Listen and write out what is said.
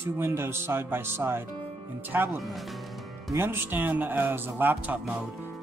Two windows side by side in tablet mode. We understand as a laptop mode.